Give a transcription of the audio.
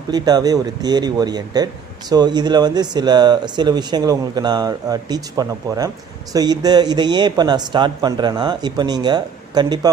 கம்ப்ளீட்டாகவே ஒரு theory orient. So இதில் வந்து சில சில விஷயங்களை உங்களுக்கு நான் டீச் பண்ண போகிறேன். ஸோ இதை ஏன் இப்போ நான் ஸ்டார்ட் பண்ணுறேன்னா, இப்போ நீங்கள் கண்டிப்பாக